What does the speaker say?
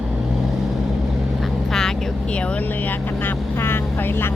หลังคาเขียวๆเรือขนาบข้างถอยหลัง